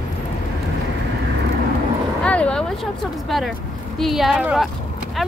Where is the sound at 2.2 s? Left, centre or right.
Centre.